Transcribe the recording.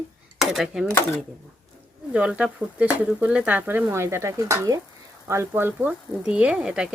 সেটাকে আমি দিয়ে দেব। জলটা ফুটতে শুরু করলে তারপরে ময়দাটাকে দিয়ে অল্প অল্প দিয়ে এটাকে।